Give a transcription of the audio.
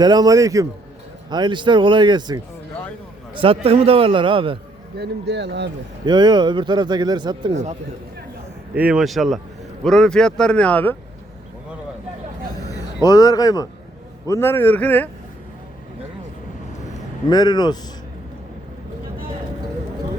Selamünaleyküm. Hayırlı işler, kolay gelsin. Sattık mı da varlar abi? Benim değil abi. Yo yo, öbür taraftakileri sattın mı? Sattık. İyi maşallah. Buranın fiyatları ne abi? Onlar kayma. Bunların ırkı ne? Merinos.